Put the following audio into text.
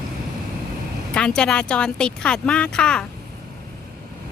การจราจรติดขัดมากค่ะ